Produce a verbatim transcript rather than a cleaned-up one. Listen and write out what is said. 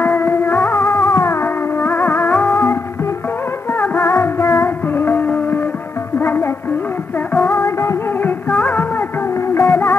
कितीक भाग्याची भलतीच ओढ ही काम सुंदरा.